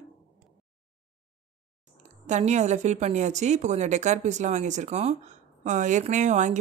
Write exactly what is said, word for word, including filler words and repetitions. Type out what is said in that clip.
தண்ணியும் அதில் ஃபில் பண்ணியாச்சு. இப்போ கொஞ்சம் டெக்கார் பீஸ்லாம் வாங்கி வச்சுருக்கோம். ஏற்கனவே வாங்கி.